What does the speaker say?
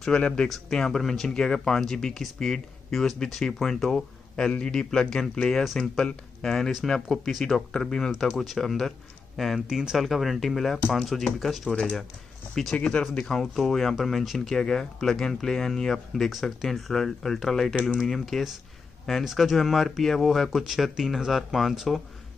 सबसे पहले आप देख सकते हैं यहाँ पर मेंशन किया गया 5 GB की speed, USB 3.0, LED plug and play है सिंपल। एंड इसमें आपको PC doctor भी मिलता कुछ अंदर। एंड 3 साल का वारंटी मिला है, 500 GB का स्टोरेज है। पीछे की तरफ दिखाऊं तो यहाँ पर मेंशन किया गया है plug and play and ये आप देख सकते हैं ultra light aluminium case. And इसका जो MRP है वो है कुछ 3500।